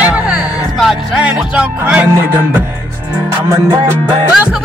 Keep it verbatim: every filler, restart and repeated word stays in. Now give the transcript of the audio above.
It's my chain, it's on crank. I'ma need them bags. I'ma need them bags. Well,